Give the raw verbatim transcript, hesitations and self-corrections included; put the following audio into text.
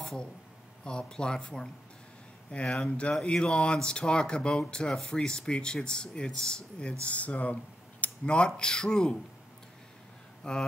Uh, platform. And uh, Elon's talk about uh, free speech, it's, it's, it's uh, not true. Uh,